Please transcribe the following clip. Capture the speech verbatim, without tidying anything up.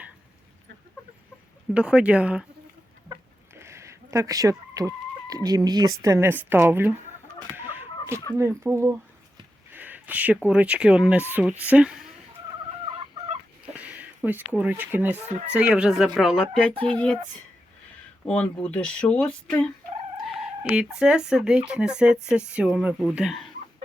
Доходяга. Так що тут їм їсти не ставлю. Тут не було. Ще курочки он несуться. Ось курочки несуться. Я вже забрала п'ять яєць. Он буде шосте. І це сидить, несеться, сьоме буде.